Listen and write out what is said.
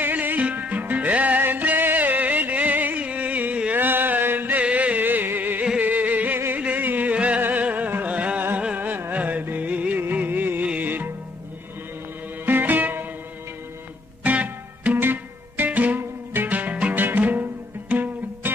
يا ليلي يا ليلي يا ليل.